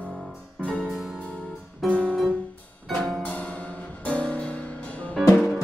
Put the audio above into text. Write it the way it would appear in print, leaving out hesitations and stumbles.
(no speech)